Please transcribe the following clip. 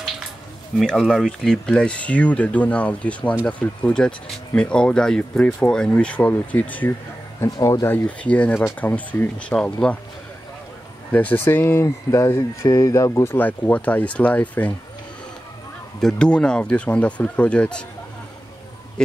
May Allah richly bless you, the donor of this wonderful project. May all that you pray for and wish for locate you, and all that you fear never comes to you, inshallah. There's a saying that goes like water is life, and the donor of this wonderful project.